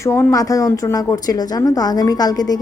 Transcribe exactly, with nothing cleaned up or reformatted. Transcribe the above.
ভীষণ মাথা যন্ত্রণা করছিল জানো তো। আগামীকালকে থেকে।